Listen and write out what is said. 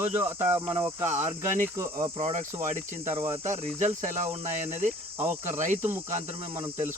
రోజు మన ఒక ఆర్గానిక్ ప్రోడక్ట్స్ వాడించిన తర్వాత రిజల్ట్స్ ఎలా ఉన్నాయనేది ఆ ఒక్క రైతు ముఖాంతరమే మనం తెలుసు.